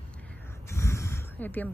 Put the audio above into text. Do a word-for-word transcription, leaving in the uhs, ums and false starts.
Es bien